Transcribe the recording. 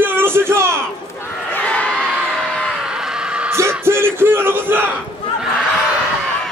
よろしいか。絶対に悔いは残すな。